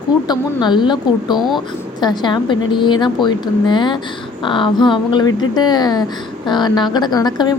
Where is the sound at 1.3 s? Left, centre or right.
Centre.